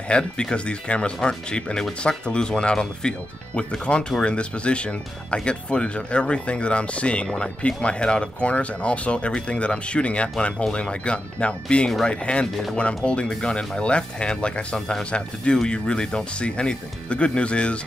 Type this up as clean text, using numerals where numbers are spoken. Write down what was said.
Head because these cameras aren't cheap and it would suck to lose one out on the field. With the Contour in this position, I get footage of everything that I'm seeing when I peek my head out of corners and also everything that I'm shooting at when I'm holding my gun. Now, being right-handed, when I'm holding the gun in my left hand like I sometimes have to do, you really don't see anything. The good news is